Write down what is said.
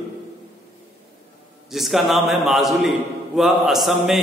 जिसका नाम है माजुली, वह असम में